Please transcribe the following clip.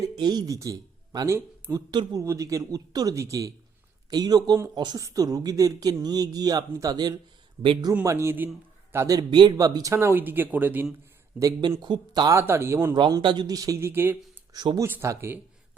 এই দিকে মানে উত্তর পূর্ব দিকের উত্তর দিকে এই রকম অসুস্থ রুগীদেরকে নিয়ে গিয়ে আপনি তাদের বেডরুম বানিয়ে দিন, তাদের বেড বা বিছানা ওই দিকে করে দিন, দেখবেন খুব তাড়াতাড়ি, এবং রংটা যদি সেই দিকে সবুজ থাকে।